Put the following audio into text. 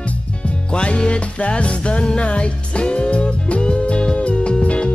Quiet as the night.